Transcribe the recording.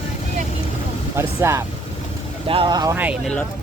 What's up? เดี๋ยวเอาให้ในรถ.